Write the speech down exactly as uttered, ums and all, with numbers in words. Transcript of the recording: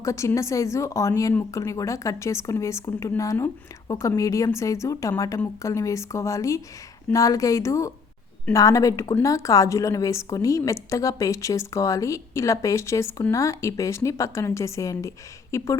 ఒక చిన్న size onion ముక్కల్ని కూడా కట్ చేసుకొని వేసుకుంటున్నాను. ఒక మీడియం సైజు టమాటా ముక్కల్ని వేసుకోవాలి. నాలుగైదు నానబెట్టుకున్న కాజులను వేసుకొని మెత్తగా పేస్ట్ చేసుకోవాలి. ఇలా పేస్ట్ చేసుకున్న ఈ పేస్ట్ని పక్కన ఉంచేసేయండి. ఇప్పుడు.